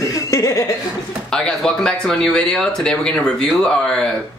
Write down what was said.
Alright guys, welcome back to my new video. Today we're gonna review our